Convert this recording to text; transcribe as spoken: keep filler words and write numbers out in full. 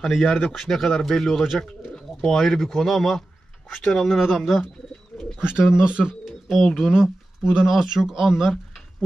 Hani yerde kuş ne kadar belli olacak o ayrı bir konu ama kuştan anlayan adam da kuşların nasıl olduğunu buradan az çok anlar.